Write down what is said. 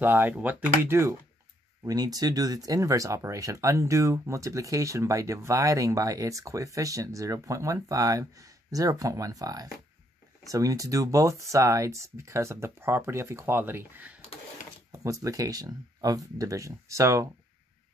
What do we do? We need to do this inverse operation, undo multiplication by dividing by its coefficient, 0.15, 0.15. So we need to do both sides because of the property of equality of multiplication, of division. So